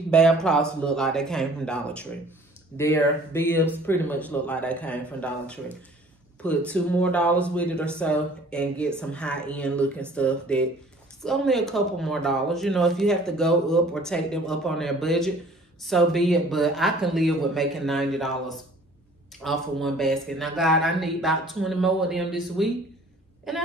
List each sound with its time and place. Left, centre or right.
0.1 s speech: centre
19.4 s speech: centre